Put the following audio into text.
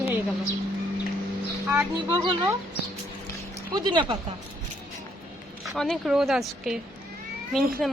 হয়ে গেল। আর নিব হলো পুদিনা পাতা। অনেক রোদ আজকে।